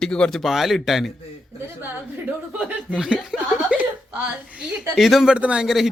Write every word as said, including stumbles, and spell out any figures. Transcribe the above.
കുട്ടിക്ക് കുറച്ച് പാല് കിട്ടാന്. ഇതും ഇവിടുത്തെ ഭയങ്കര.